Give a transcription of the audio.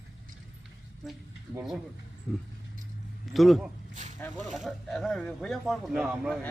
বলবো। তুলুন। হ্যাঁ, হয়ে যাওয়ার পর। না, আমরা।